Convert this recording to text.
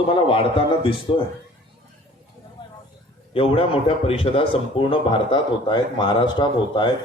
तुम्हाला वाढताना दिसतोय. एवढ्या मोठ्या परिषदा संपूर्ण भारतात होत आहेत, महाराष्ट्रात होत आहेत.